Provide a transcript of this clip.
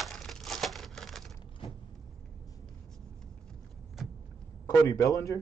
Cody Bellinger.